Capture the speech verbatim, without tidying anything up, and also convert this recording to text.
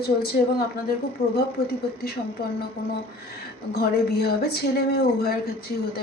চলছে এবং আপনাদের খুব প্রভাব প্রতিপত্তি সম্পন্ন কোনো ঘরে বিয়ে হবে, ছেলে মেয়ে উভয়ের ক্ষেত্রেই হতে।